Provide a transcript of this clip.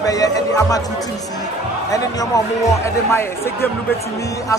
Bɛyɛ ɛde ama two teams yi ɛne nneɛma a wɔwɔ ɛde ma yɛ sɛ game no bɛtumi.